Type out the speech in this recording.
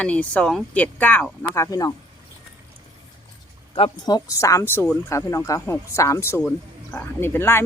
นี่279นะคะพี่น้อง กับ630ค่ะพี่น้องค่ะ630ค่ะ อันนี้เป็นลาย